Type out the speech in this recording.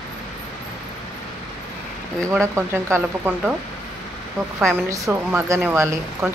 ఇవి కూడా కొంచెం కలుపుకుంటూ ఒక 5 మినిట్స్ మగ్గనివ్వాలి. కొంచెం.